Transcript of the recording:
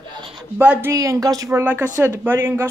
Buddy and Gustafer, like I said, Buddy and Gustafer.